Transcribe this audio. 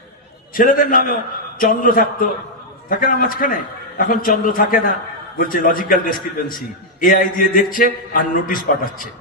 ছেলেদের নামেও চন্দ্র থাকতো, থাকে না মাঝখানে? এখন চন্দ্র থাকে না, বলছে logical discrepancy, AI দিয়ে দেখছে আর নোটিশ পাঠাচ্ছে।